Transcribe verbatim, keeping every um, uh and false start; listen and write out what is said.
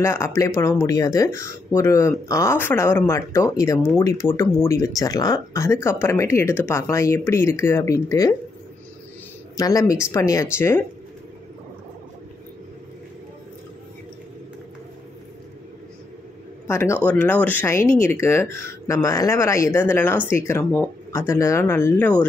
Apply பண்ணவும் முடியாது. ஒரு of an hour மட்டும் இதை மூடி போட்டு மூடி வச்சிடலாம். அதுக்கப்புறமேட்டு எடுத்து பார்க்கலாம் எப்படி இருக்குது அப்படின்ட்டு. நல்லா மிக்ஸ் பண்ணியாச்சு. பாருங்கள், ஒரு நல்லா ஒரு ஷைனிங் இருக்குது. நம்ம அலோவேரா எது எதுலலாம் சேர்க்குறோமோ அதிலலாம் நல்ல ஒரு